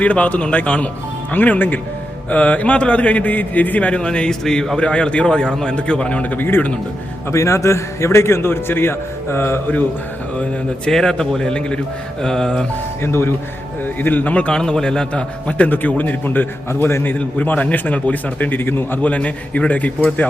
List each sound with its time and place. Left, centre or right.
0.0 s a man's voice: left; by 4.8 s centre
4.8 s a man's voice: centre
7.3 s a man's voice: left
10.8 s a man's voice: centre
13.0 s a man's voice: left
14.5 s a man's voice: centre; by 18.9 s left
19.0 s a man's voice: left